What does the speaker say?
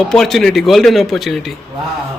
Opportunity, golden opportunity.